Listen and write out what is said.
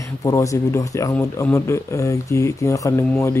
Procès bi dox ci Ahmad ci ki nga xam ne moo di.